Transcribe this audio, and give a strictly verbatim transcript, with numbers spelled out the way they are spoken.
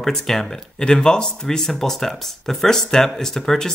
Robert's Gambit. It involves three simple steps. The first step is to purchase